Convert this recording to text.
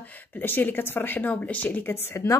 بالأشياء اللي كتفرحنا وبالاشياء اللي كتسعدنا.